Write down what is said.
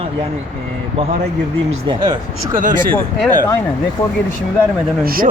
Yani bahara girdiğimizde. Evet, şu kadar şeydi. Evet, aynen. Rekor gelişimi vermeden önce. Şu.